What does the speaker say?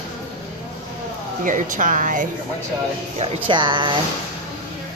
You got your chai. Got my chai. You got your chai.